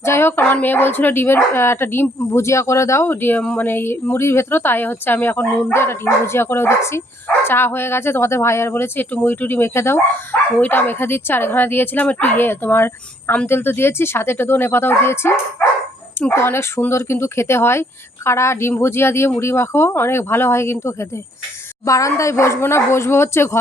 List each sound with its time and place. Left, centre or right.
0.0 s speech: left
3.1 s speech: left
5.7 s speech: left
10.6 s speech: left
21.8 s speech: left